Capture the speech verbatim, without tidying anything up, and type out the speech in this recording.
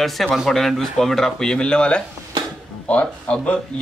से one forty nine rupees per metre आपको ये मिलने वाला है। और अब।